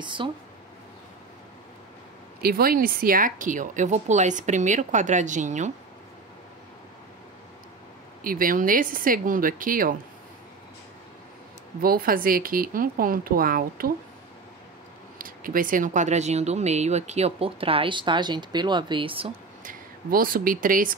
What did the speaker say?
E vou iniciar aqui, ó. Eu vou pular esse primeiro quadradinho. E venho nesse segundo aqui, ó. Vou fazer aqui um ponto alto, que vai ser no quadradinho do meio aqui, ó, por trás, tá, gente? Pelo avesso. Vou subir 3